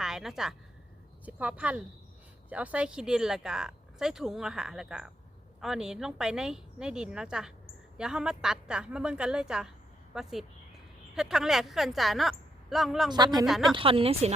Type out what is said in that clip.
ายนะจ้ะ สิเพาะพันธุ์ จะเอาใส่ขี้ดินแล้วก็ใส่ถุงอะค่ะ แล้วก็เอาอันนี้ลงไปในดินเนาะจ้ะเดี๋ยวเรามาตัดจ้ะมาเบิ่งกันเลยจ้ะว่าสิ เฮ็ดครั้งแรกคือกันจ้ะเนาะลองเบิ่ง สับให้มัน นะจ้ะเนาะ เป็นท่อนจังซี่เนาะ